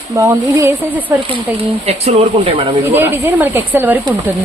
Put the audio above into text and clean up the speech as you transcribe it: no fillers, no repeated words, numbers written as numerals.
బాగుంది. ఇది ఏ సైజెస్ వరకు ఉంటాయి? ఎక్సెల్ వరకు ఉంటాయి మేడం ఇవి కూడా. ఇదే డిజైన్ మనకి ఎక్సెల్ వరకు ఉంటుంది.